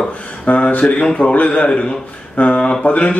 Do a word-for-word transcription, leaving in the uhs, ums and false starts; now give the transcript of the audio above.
ശരിക്കും ട്രോൾ ചെയ്തായിരുന്നു. പതിനഞ്ച്.